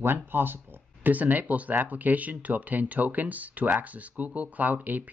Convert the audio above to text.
When possible. This enables the application to obtain tokens to access Google Cloud API.